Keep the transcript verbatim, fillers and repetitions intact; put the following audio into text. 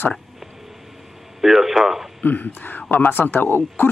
Yes, ha. Waa mahadsanta.